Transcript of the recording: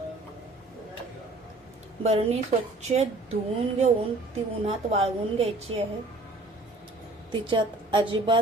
बरणी स्वच्छ धुवून घेऊन ती उन्हात वाळवून घ्यायची आहे. तिच्यात अजिबात.